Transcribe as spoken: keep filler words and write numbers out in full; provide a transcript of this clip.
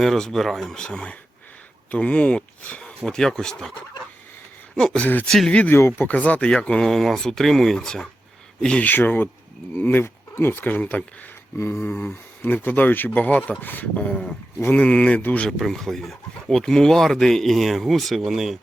Не розбираємося ми. Тому от, от якось так. Ну, ціль відео — показати, як воно у нас утримується. І що от не, в- ну, скажімо так, м, не вкладаючи багато, е, вони не дуже примхливі. От муларди і гуси, вони.